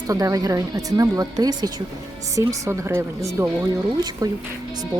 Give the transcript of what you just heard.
109 гривень, а ціна була 1700 гривень з довгою ручкою, з.